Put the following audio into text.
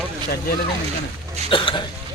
Set చేయలేదండి ఇంకా.